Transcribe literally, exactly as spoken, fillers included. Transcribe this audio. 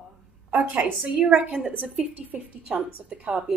Okay, so you reckon that there's a fifty fifty chance of the car being